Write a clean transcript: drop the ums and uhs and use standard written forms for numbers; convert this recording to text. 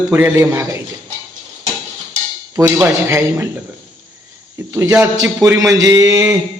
पुऱ्या लय महागायच्या. पुरी भाजी खायची म्हणलं तर तुझ्या आजची पुरी म्हणजे.